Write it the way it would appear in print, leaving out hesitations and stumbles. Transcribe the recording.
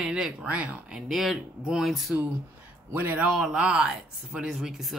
Their ground, and they're going to win at all odds for this reconciliation.